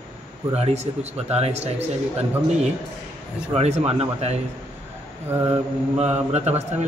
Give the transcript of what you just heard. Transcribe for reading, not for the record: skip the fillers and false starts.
कुल्हाड़ी से कुछ बता रहे हैं इस टाइप से, अभी कंफर्म नहीं है, कुल्हाड़ी से मारना बताया। मृत अवस्था में।